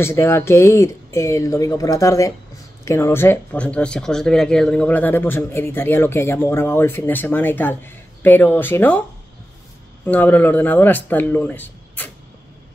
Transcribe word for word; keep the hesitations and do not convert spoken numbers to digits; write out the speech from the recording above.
Si tenga que ir el domingo por la tarde, que no lo sé, pues entonces si José tuviera que ir el domingo por la tarde, pues editaría lo que hayamos grabado el fin de semana y tal. Pero si no, no abro el ordenador hasta el lunes.